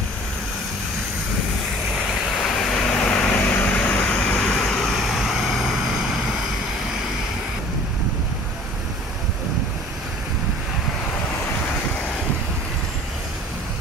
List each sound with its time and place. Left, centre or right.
2.4 s vehicle: centre